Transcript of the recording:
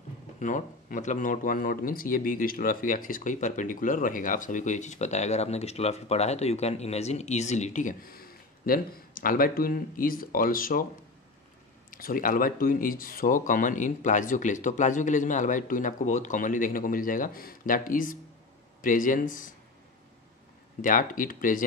Note मतलब note one note means ये B crystallographic axis को ही परपेंडिकुलर रहेगा। आप सभी को ये चीज़ पता है, अगर आपने क्रिस्टलोग्राफी पढ़ा है तो you can imagine easily, ठीक है। Then albite twin is also, sorry, albite twin is so common in plagioclase. तो प्लाजियोक्लेज में अल्बाइट ट्विन आपको बहुत कॉमनली देखने को मिल जाएगा। That it present.